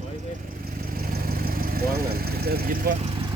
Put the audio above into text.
วางนั่นจะบิดวะ